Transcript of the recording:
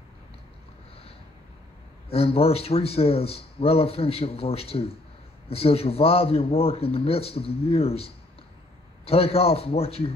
And verse 3 says, well, I'll finish it with verse 2. It says, revive your work in the midst of the years. Take off what you